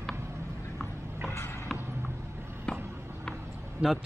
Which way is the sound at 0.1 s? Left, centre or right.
Right.